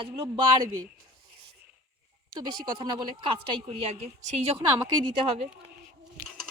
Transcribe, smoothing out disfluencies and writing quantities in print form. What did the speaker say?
গাছগুলো বাড়বে। তো বেশি কথা না বলে কাজটাই করি আগে, সেই যখন আমাকেই দিতে হবে।